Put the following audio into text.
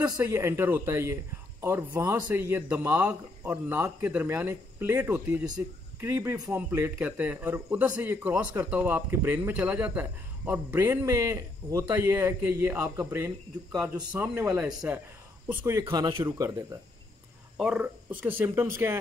से ये एंटर होता है ये, और वहाँ से ये दिमाग और नाक के दरमियान एक प्लेट होती है जिसे क्रिब्रिफॉर्म प्लेट कहते हैं, और उधर से ये क्रॉस करता हुआ आपके ब्रेन में चला जाता है। और ब्रेन में होता यह है कि ये आपका ब्रेन का जो सामने वाला हिस्सा है उसको ये खाना शुरू कर देता है। और उसके सिम्टम्स क्या हैं?